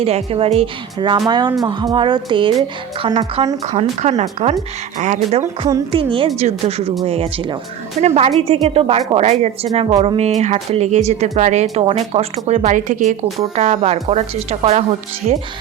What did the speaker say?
একেবারে রামায়ণ মহাভারতের খানাখান খান খানাখান একদম খুন্তি নিয়ে যুদ্ধ শুরু হয়ে গেছিলো। মানে বালি থেকে তো বার করাই যাচ্ছে না, গরমে হাতে লেগে যেতে পারে। তো অনেক কষ্ট করে বাড়ি থেকে কৌটোটা বার করার চেষ্টা করা হচ্ছে।